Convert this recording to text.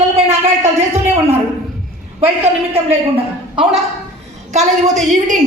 పైన అఘాయిత్యాలు చేస్తూనే ఉన్నారు, వయసుతో నిమిత్తం లేకుండా. అవునా? కాలేజీ పోతే ఈవినింగ్.